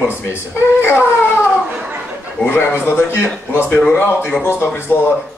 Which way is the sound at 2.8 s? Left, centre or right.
Left.